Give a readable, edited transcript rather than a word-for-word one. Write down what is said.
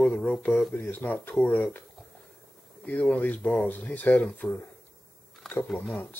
The rope up, but he has not tore up either one of these balls, and he's had them for a couple of months.